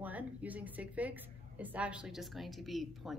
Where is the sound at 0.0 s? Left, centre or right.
Centre.